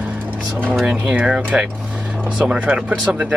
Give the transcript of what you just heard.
Somewhere in here. Okay, so I'm going to try to put something down.